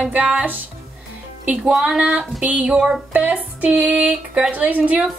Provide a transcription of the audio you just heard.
My gosh. Iguana, be your bestie. Congratulations, you have